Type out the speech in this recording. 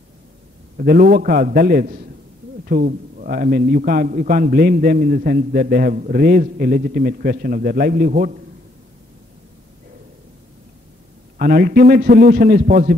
The lower caste, Dalits, I mean, you can't blame them in the sense that they have raised a legitimate question of their livelihood. An ultimate solution is possible.